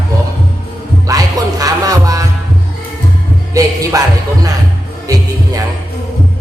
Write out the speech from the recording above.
ผม หลายคนถามมาว่า เลขที่บ้านไอ้กบนาเลขที่หยัง